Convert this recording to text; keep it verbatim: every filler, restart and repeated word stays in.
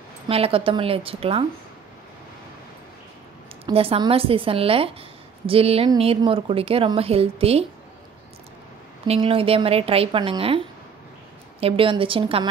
மேலே கொத்தமல்லி வச்சுக்கலாம். இந்த சம்மர் சீசனில் ஜில்லுன்னு நீர்மோர் குடிக்க ரொம்ப ஹெல்த்தி. நீங்களும் இதே மாதிரியே ட்ரை பண்ணுங்கள். எப்படி வந்துச்சுன்னு கமெண்ட்.